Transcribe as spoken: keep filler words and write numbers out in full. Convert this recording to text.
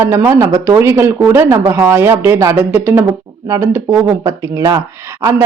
உதாரணமாக நம்ம தோழிகள் கூட நம்ம ஹாயாக அப்படியே நடந்துட்டு நம்ம நடந்து போவோம் பார்த்தீங்களா? அந்த.